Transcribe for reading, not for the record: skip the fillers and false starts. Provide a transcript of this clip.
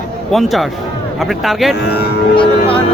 50। আপনার টার্গেট?